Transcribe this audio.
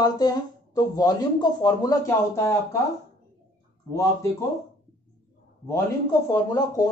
निकालते हैं। तो वॉल्यूम का फॉर्मूला क्या होता है आपका, वो आप देखो। वॉल्यूम का फॉर्मूला।